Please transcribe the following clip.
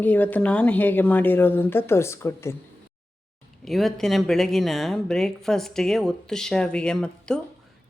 ಇವತ್ತು ನಾನು ಹೇಗೆ ಮಾಡಿರೋದು ಅಂತ ತೋರಿಸ್ಕೊಡ್ತೀನಿ. ಇವತ್ತಿನ ಬೆಳಗಿನ ಬ್ರೇಕ್ಫಾಸ್ಟಿಗೆ ಒತ್ತು ಶಾವಿಗೆ ಮತ್ತು.